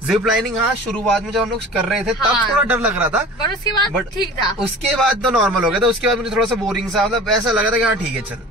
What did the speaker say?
Zip lining हाँ शुरुआत में जब हम लोग कर रहे थे तब थोड़ा डर लग रहा था, पर उसके बाद ठीक था। उसके बाद तो नॉर्मल हो गया था। उसके बाद मुझे थोड़ा सा बोरिंग सा, मतलब ऐसा लगा था कि हाँ ठीक है चल।